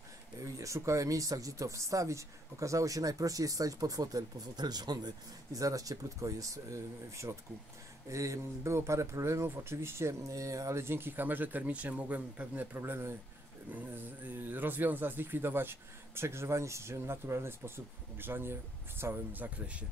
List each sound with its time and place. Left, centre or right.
0.4 s speech: right; by 12.6 s centre
12.7 s speech: right